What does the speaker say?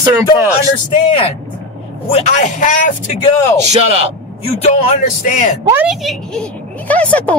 Bathroom first. Understand. I have to go. Shut up. You don't understand. Why did you guys have the